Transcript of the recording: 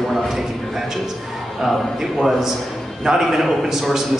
We're not taking your patches. It was not even open source in the